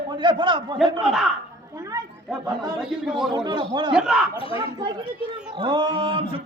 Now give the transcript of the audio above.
ஏய், போடா, போடா. என்னடா? ஏய், போடா, போடா. என்னடா? ஓம்.